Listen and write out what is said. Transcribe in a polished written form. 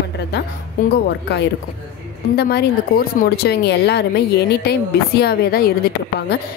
பண்ணுறது தான் உங்கள் ஒர்க்காக இருக்கும். இந்த மாதிரி இந்த கோர்ஸ் முடித்தவங்க எல்லாருமே எனி டைம் பிஸியாகவே தான் இருந்துகிட்ருப்பாங்க.